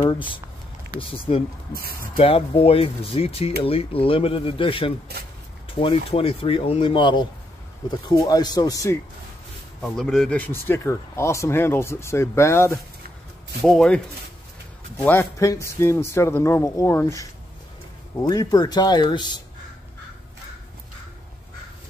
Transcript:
Nerds. This is the Bad Boy ZT Elite Limited Edition 2023 only model with a cool ISO seat, a limited edition sticker, awesome handles that say Bad Boy, black paint scheme instead of the normal orange, Reaper tires.